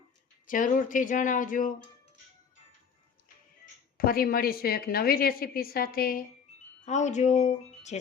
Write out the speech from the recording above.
જરૂરથી જણાવજો. ફરી મળીશું એક નવી રેસીપી સાથે. આવજો. જય.